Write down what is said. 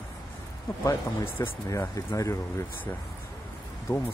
Ну, поэтому, естественно, я игнорировал ее все домыслы.